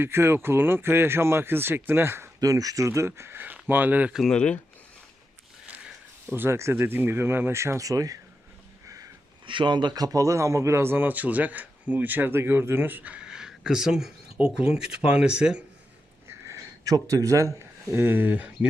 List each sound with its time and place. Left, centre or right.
0.0 s speech: right
2.4 s speech: right
3.3 s speech: right
4.2 s speech: centre
5.6 s sniff: right
6.2 s speech: right
7.8 s speech: right
9.9 s speech: right; by 15.6 s centre
16.5 s speech: right
17.9 s speech: right